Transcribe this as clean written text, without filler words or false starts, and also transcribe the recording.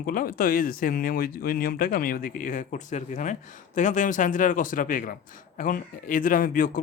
করলাম। তো এই যে সেম নিয়ম, ওই নিয়মটাকে আমি ওদিকে করছি আর কি এখানে। তো এখান থেকে আমি সাইন থিটা আর কস থিটা পেয়ে গেলাম। এখন এই দুটো আমি বিয়োগ করবো।